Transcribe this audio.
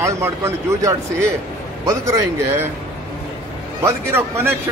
ಹಾಳು ಮಾಡ್ಕೊಂಡು ಜೂಜಾಡಿಸಿ ಬದುಕ್ರ ಹಿಂಗೆ ಬದುಕಿರೋ ಕೊನೆ.